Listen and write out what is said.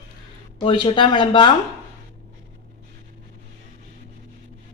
ഒഴിച്ചുകൂട്ടാൻ വിളമ്പാം.